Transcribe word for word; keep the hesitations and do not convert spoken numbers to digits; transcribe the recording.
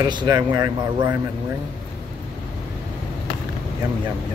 Notice today I'm wearing my Roman ring. Yum, yum, yum.